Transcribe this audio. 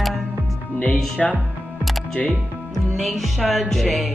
Naysha J. Naysha J.